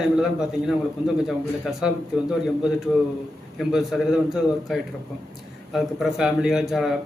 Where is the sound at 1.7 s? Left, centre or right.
Centre.